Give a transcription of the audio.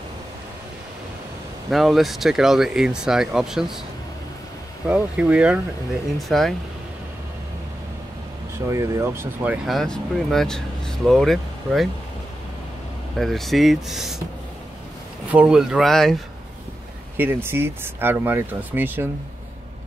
Now let's check out the inside options. Well, here we are in the inside. Show you the options, what it has. Pretty much it's loaded, right? Leather seats, four-wheel drive, heated seats, automatic transmission.